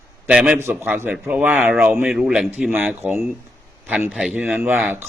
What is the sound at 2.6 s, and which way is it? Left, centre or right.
Speech, right.